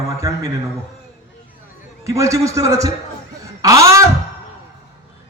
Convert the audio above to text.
আমাকে, আমি মেনে নেবো। কি বলছি বুঝতে পেরেছেন? আর